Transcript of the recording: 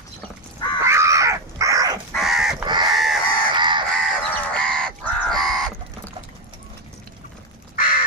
(no speech)